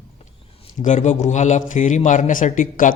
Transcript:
गर्भगृहाला फेरी मारण्यासाठी.